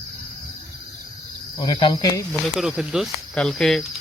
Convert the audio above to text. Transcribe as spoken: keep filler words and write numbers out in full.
ওরে কালকে মনে করো ফেরদৌস, কালকে।